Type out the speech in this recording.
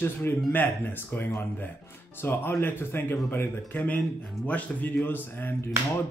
Just really madness going on there. So I would like to thank everybody that came in and watched the videos, and you know,